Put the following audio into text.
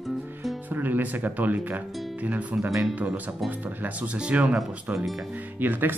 Solo la Iglesia Católica tiene el fundamento de los apóstoles, la sucesión apostólica. Y el texto